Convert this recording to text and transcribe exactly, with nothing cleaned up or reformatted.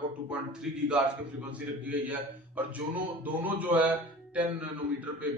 Two point three gigahertz की frequency रखी गई है और दोनों दोनों जो है टेन नैनोमीटर पे।